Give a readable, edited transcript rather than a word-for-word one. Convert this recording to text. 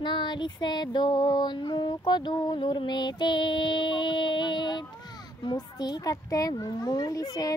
Lise don mu kodu nurme teed. Musti kätte mummu lise.